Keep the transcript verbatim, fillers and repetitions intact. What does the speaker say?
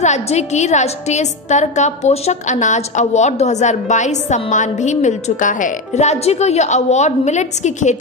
राज्य की राष्ट्रीय स्तर का पोषक अनाज अवार्ड दो हज़ार बाईस सम्मान भी मिल चुका है। राज्य को यह अवार्ड मिलेट्स की खेती।